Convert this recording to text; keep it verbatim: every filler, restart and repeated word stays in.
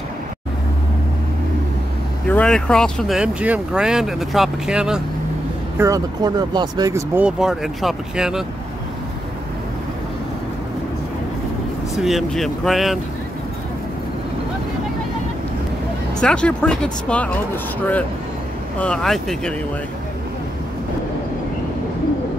You're right across from the M G M Grand and the Tropicana, here on the corner of Las Vegas Boulevard and Tropicana. See the M G M Grand. It's actually a pretty good spot on the Strip, uh, I think anyway.